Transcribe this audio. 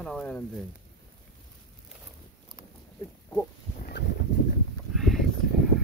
나와야 하는데.